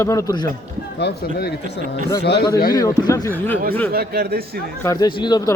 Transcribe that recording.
Ben oturacağım. Tamam, sandalye getirsen. Bırak bırak, hadi yürü, oturacağım şimdi, yürü yürü. Bak kardeşsiniz. Kardeşiniz o bir.